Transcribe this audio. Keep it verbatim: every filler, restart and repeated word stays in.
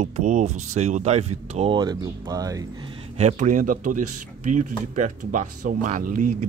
Povo, Senhor, dai vitória, meu Pai. Repreenda todo espírito de perturbação maligna.